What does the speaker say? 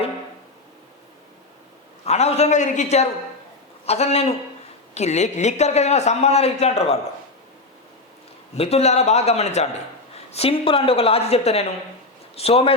అనవసరంగా ఇరికిచ్చారు. అసలు నేను లిక్కర్కి ఏదైనా సంబంధాలు ఇట్లా అంటారు వాళ్ళు. మిత్రులారా బాగా గమనించండి. సింపుల్ అండి, ఒక లాజిక్ చెప్తా నేను. సోమేష్.